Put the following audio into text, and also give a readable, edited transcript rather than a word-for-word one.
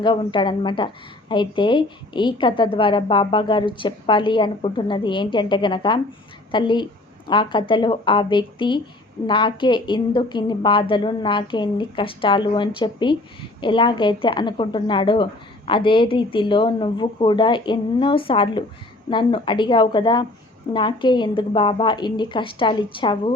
ఉంటాడనమాట. అయితే ఈ కథ ద్వారా బాబాగారు చెప్పాలి అనుకుంటున్నది ఏంటి అంటే గనక, తల్లి, ఆ కథలో ఆ వ్యక్తి నాకే ఎందుకు ఇన్ని బాధలు, నాకే ఇన్ని కష్టాలు అని చెప్పి ఎలాగైతే అనుకుంటున్నాడో అదే రీతిలో నువ్వు కూడా ఎన్నోసార్లు నన్ను అడిగావు కదా, నాకే ఎందుకు బాబా ఇన్ని కష్టాలు ఇచ్చావు.